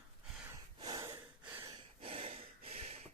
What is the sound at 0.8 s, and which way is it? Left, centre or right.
Snort, centre.